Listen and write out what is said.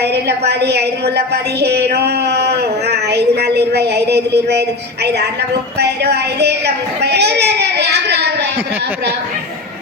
ఐదు 10, ఐదు మూల 15, ఐదు నాలుగు 20, ఐదు ఐదులు 25, ఐదు ఆరుల 35, ఐదేళ్ళ 30. రే, రే, రే, రే, ఆపురా, ఆపురా, ఆపురా, ఆపురా.